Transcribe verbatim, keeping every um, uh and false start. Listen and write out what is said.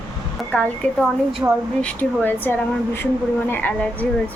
কালকে তো অনেক ঝড় বৃষ্টি হয়েছে আর আমার ভীষণ পরিমাণে অ্যালার্জি হয়েছে।